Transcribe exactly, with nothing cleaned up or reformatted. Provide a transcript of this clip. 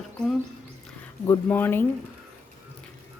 எல்லாருக்கும் good morning.